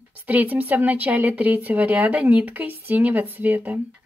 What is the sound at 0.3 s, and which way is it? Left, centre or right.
Speech, right.